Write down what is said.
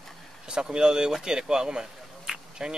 C'è sta un comitato di quartiere qua, com'è? C'è niente.